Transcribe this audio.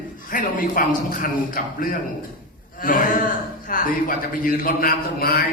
ให้เรามีความสำคัญกับเรื่อง หน่อย ค่ะ ดีกว่าจะไปยืนรดน้ำต้นไม้